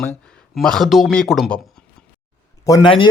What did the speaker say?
മഖ്ദൂമി കുടുംബം. പൊന്നാനിയെ.